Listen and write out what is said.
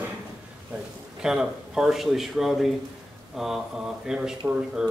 Kind of partially shrubby, interspersed or